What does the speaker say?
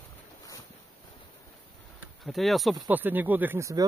Хотя я особо в последние годы их не собираю.